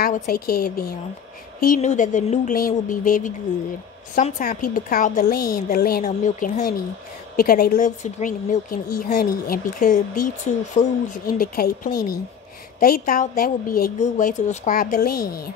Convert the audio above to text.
Would take care of them. He knew that the new land would be very good. Sometimes people call the land the land of milk and honey because they love to drink milk and eat honey, and because these two foods indicate plenty. They thought that would be a good way to describe the land.